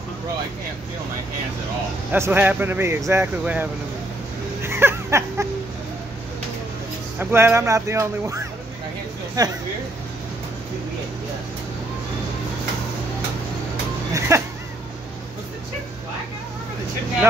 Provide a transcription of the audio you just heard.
Bro, I can't feel my hands at all. That's what happened to me. Exactly what happened to me. I'm glad I'm not the only one. My hands feel so weird. Weird, yeah. Was the chip black? I don't remember the chip.